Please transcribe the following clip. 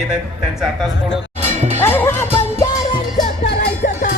त्यांचा आताच फोन. अरे ह्या बंजाऱ्यांचं करायचं.